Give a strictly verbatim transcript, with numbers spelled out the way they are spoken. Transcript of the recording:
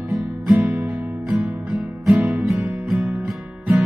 (no speech)